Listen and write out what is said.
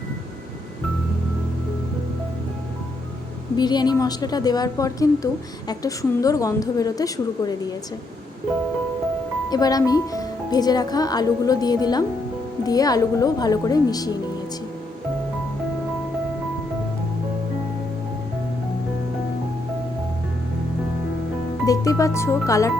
বিরিয়ানি মশলাটা দেওয়ার পর কিন্তু একটা সুন্দর গন্ধ বেরোতে শুরু করে দিয়েছে। এবার আমি ভেজে রাখা আলুগুলো দিয়ে দিলাম, দিয়ে আলুগুলো ভালো করে মিশিয়ে নিয়েছি। দেখতেই পাচ্ছ কালারটা।